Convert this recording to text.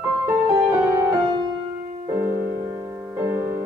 (no speech)